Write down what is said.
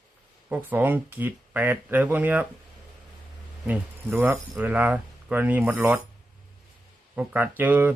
พวก2-8อะไรพวกนี้ครับ นี่ดูครับเวลากรณีหมดหลอด โอกาสเจอ